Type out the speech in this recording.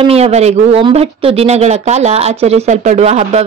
ದಶಮಿಯವರೆಗೂ 9 ದಿನಗಳ ಕಾಲ ಆಚರಿಸಲ್ಪಡುವ ಹಬ್ಬ.